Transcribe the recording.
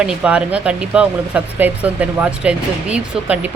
பண்ணி பாருங்கள். கண்டிப்பாக உங்களுக்கு சப்ஸ்கிரைப்ஸும் தென் வாட்ச் டைம்ஸும் வியூஸும் கண்டிப்பாக.